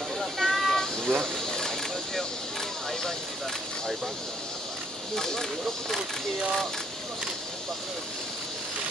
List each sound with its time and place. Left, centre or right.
0.2 s a sound: centre
0.7 s vehicle: centre
5.1 s speech: centre